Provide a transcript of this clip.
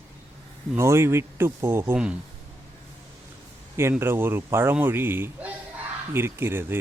நோய் விட்டு போகும் என்ற ஒரு பழமொழி இருக்கிறது.